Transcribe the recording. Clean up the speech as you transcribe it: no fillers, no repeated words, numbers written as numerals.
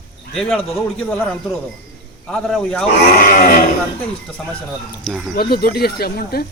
ದೇವಿಯಾಳದವು, ಉಳ್ಕಿದ್ವಲ್ಲ ರಣತೂರು ಅದಾವ. ಆದ್ರೆ ಅವು ಯಾವ ಅದಕ್ಕೆ ಇಷ್ಟು ಸಮಸ್ಯೆ ಅನ್ನೋದು. ಒಂದು ದುಡ್ಡಿಗೆ ಎಷ್ಟು ಅಮೌಂಟ್?